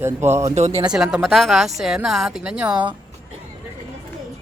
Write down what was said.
Yan po, unti-unti na silang tumatakas. Ayan na, tignan nyo.